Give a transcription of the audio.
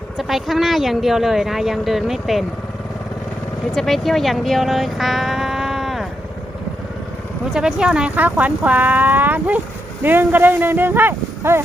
จะไปข้างหน้าอย่างเดียวเลยนะ ยังเดินไม่เป็น หนูจะไปเที่ยวอย่างเดียวเลยค่ะ หนูจะไปเที่ยวไหนคะขวัญขวัญเฮ้ยดึงก็ดึงดึงดึงเฮ้ยเฮ้ย